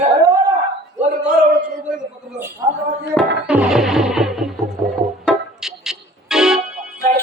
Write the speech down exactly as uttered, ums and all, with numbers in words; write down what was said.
ஒரு வாரம். ஒரு வாரம் அவனுக்கு சொல்றேன், இந்த பக்கம் வா.